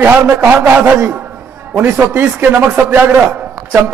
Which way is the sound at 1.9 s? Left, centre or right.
Right.